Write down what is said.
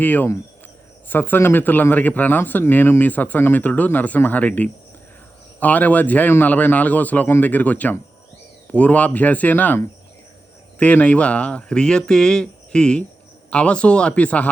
ఓం. సత్సంగ మిత్రులందరికీ ప్రణామ్స్. నేను మీ సత్సంగ మిత్రుడు నరసింహారెడ్డి. 6వ అధ్యాయం 44వ శ్లోకం దగ్గరికి వచ్చాం. పూర్వాభ్యాసేన తేనైవ హ్రియతే హి అవసో అపి సహ.